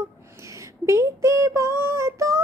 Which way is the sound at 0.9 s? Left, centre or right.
Right.